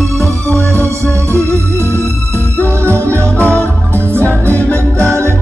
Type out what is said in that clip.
No puedo seguir, todo mi amor se alimenta de